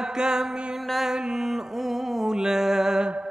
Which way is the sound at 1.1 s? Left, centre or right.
Centre.